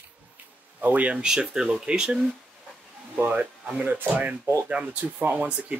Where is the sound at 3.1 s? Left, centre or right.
Right.